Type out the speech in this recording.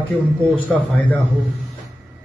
कि उनको उसका फ़ायदा हो।